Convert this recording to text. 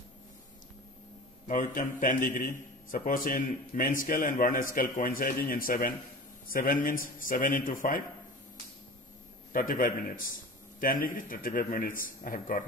Now we come 10 degree. Suppose in main scale and vernier scale coinciding in 7. 7 means 7 into 5, 35 minutes. 10 degree, 35 minutes I have got.